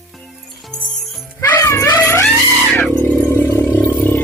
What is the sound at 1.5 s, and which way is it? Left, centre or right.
Music, left.